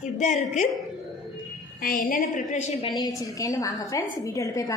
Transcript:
இதுதான் இருக்குது. நான் என்னென்ன ப்ரிப்ரேஷன் பண்ணி வச்சுருக்கேன்னு வாங்க ஃப்ரெண்ட்ஸ் வீடியோவில் போய்.